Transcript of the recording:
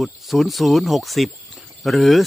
0060 หรือ